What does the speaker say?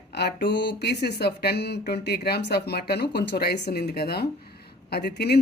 ఆ 2 pieces of 10-20 grams of mutton, కొంచెం rice ఉన్నింది కదా, అది తిని.